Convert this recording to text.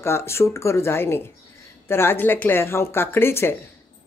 Shoot करूं जाय न्ही. तर आज लेखलें हांव काकडीचें.